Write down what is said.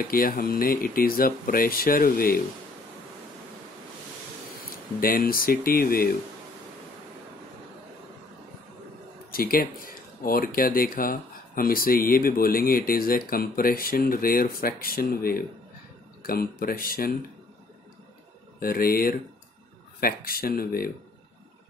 किया हमने, it is a pressure wave, density wave, ठीक है। और क्या देखा, हम इसे ये भी बोलेंगे it is a compression rarefaction wave, compression rarefaction wave।